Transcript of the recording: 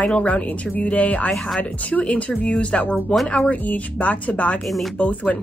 Final round interview day, I had two interviews that were 1 hour each back to back, and they both went